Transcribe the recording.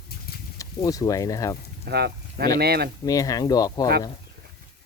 โอ้สวยนะครับ ครับนั่นนะแม่มัน แม่หางดอกพ่อนะ